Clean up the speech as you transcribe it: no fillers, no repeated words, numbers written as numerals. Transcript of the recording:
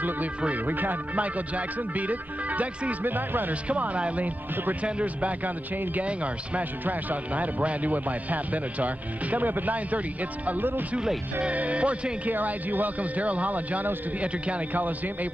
Absolutely free. We got Michael Jackson, Beat It. Dexy's Midnight Runners. Come on, Eileen. The Pretenders back on the Chain Gang. Our Smash or Trash on tonight, a brand new one by Pat Benatar. Coming up at 9:30, it's A Little Too Late. 14 KRIG welcomes Daryl Hall and John Oates to the Intercounty Coliseum.